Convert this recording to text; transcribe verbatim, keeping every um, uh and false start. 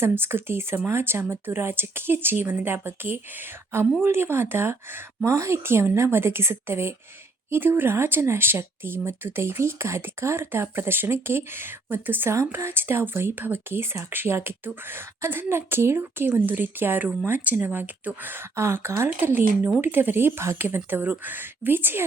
ಸಂಸ್ಕೃತಿ, ಸಮಾಜ ಮತ್ತು ರಾಜಕೀಯ ಜೀವನದ ಬಗ್ಗೆ ಅಮೂಲ್ಯವಾದ ಮಾಹಿತಿಯನ್ನು ಒದಗಿಸುತ್ತವೆ. ಇದು ರಾಜನ ಶಕ್ತಿ ಮತ್ತು ದೈವಿಕ ಅಧಿಕಾರದ ಪ್ರದರ್ಶನಕ್ಕೆ ಮತ್ತು ಸಾಮ್ರಾಜ್ಯದ ವೈಭವಕ್ಕೆ ಸಾಕ್ಷಿಯಾಗಿತ್ತು. ಅದನ್ನು ಕೇಳೋಕೆ ಒಂದು ರೀತಿಯ ರೋಮಾಂಚನವಾಗಿತ್ತು. ಆ ಕಾಲದಲ್ಲಿ ನೋಡಿದವರೇ ಭಾಗ್ಯವಂತರು. ವಿಜಯ.